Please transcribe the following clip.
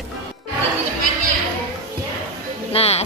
Nah,